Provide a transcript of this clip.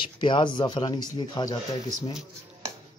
प्याज ज़ाफ़रानी इसलिए कहा जाता है कि इसमें।